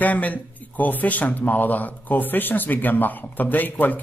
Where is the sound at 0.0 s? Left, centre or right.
Left.